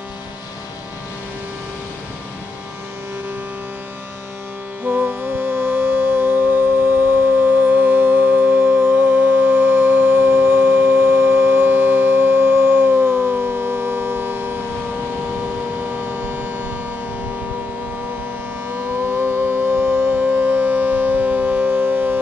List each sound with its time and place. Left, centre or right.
4.8 s music: right
8.9 s civil defense siren: right
16.2 s civil defense siren: right
18.7 s civil defense siren: right